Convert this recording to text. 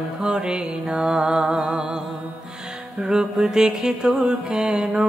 ভরে না, রূপ দেখে তোর কেন।